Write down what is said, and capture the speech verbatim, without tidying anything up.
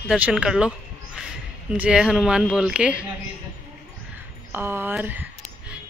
दर्शन कर लो जय हनुमान बोल के। और।